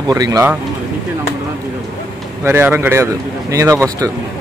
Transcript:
போடுறீங்களா? வேறு யாரும் கிடையாது, நீங்கள் தான் ஃபஸ்ட்டு.